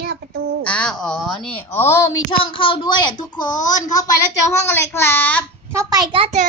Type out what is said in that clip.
ประตู อ้าวอ๋อ นี่ โอ้ มีช่องเข้าด้วยอ่ะทุกคน เข้าไปแล้วเจอห้องอะไรครับ เข้าไปก็เจอ